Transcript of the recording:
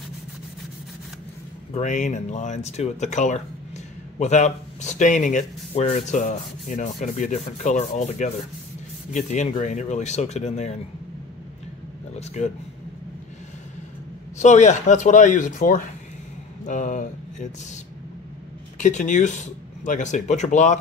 grain and lines to it, the color, without staining it where it's going to be a different color altogether. You get the end grain, it really soaks it in there, and that looks good. So yeah, that's what I use it for. It's kitchen use, like I say, butcher block.